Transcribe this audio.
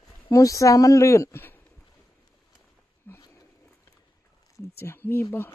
มุซามันลื่น นี่จ้ะมีบ่